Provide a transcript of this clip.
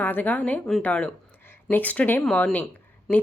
బాధగానే ఉంటాడు. Next day morning.